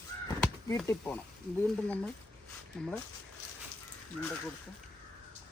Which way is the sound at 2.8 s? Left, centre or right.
Centre.